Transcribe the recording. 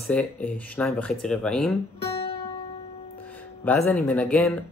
עושה 2.5 רבעים, ואז אני מנגן.